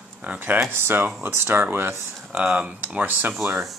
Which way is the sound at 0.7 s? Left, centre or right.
Right.